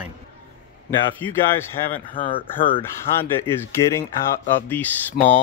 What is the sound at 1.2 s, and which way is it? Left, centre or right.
Speech, centre.